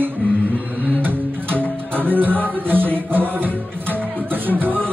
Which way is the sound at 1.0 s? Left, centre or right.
Right.